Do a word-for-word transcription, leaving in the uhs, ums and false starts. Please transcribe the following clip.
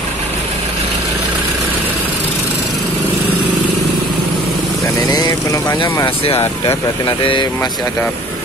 Dan ini penumpangnya masih ada, berarti nanti masih ada.